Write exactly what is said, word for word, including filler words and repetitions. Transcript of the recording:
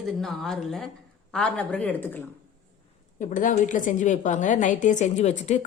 இது இன்னும் ஆறல, ஆறுன பிறகு எடுத்துக்கலாம். இப்படி தான் வீட்டில் செஞ்சு வைப்பாங்க. நைட்டே செஞ்சு வச்சுட்டு.